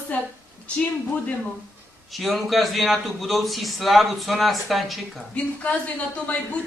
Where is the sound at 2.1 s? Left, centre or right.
Centre.